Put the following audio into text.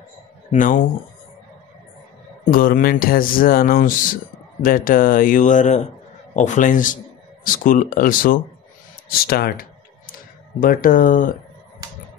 Now government has announced that your offline school also start, but.